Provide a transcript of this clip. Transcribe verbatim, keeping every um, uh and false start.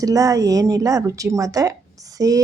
ಇಲ್ಲ, ಏನಿಲ್ಲ, ರುಚಿ ಮಾತ್ರ. ಸೇಮ್.